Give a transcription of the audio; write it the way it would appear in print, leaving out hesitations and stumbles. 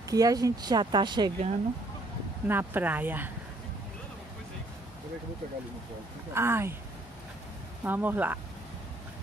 Aqui a gente já tá chegando na praia. Ai, vamos lá.